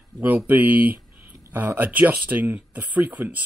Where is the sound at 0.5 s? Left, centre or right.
Right.